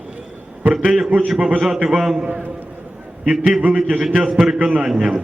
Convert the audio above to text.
Проте я хочу побажати вам іти в велике життя з переконанням.